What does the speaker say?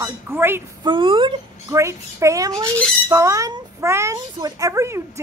Great food, great family, fun, friends, whatever you do.